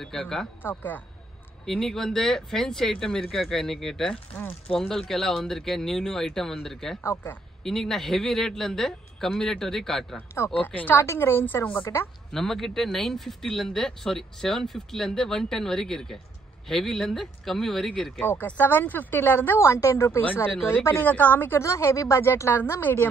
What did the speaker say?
இருக்காக்கா. Okay. இன்னைக்கு வந்து fancy item இருக்காக்கா. இன்னைக்கு கிட்ட பொங்கலுக்கு எல்லாம் வந்திருக்கேன், new new item வந்திருக்கேன். ஓகே. இன்னைக்கு நான் ஹெவி ரேட்ல இருந்து கம்மி ரேட் வரைக்கும் காட்டுறேன். Okay. Starting range sir உங்ககிட்ட? நம்ம கிட்ட 950ல இருந்து, சாரி, 750ல இருந்து 110 வரைக்கும் இருக்கு. ஹெவில இருந்து கம்மி வரைக்கும் இருக்கு. ஓகே, 750ல இருந்து 110 ருபீஸ் வரைக்கும். இப்போ நீங்க காமிக்கிறதும் ஹெவி பட்ஜெட்ல இருந்து மீடியம்.